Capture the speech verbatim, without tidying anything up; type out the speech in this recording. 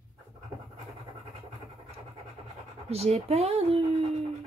J'ai perdu.